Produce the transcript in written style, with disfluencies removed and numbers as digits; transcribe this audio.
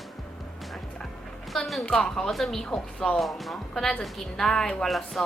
อาจจะคือหนึ่งกล่องเขาก็จะมี6ซองเนาะก็น่าจะกินได้วันละซ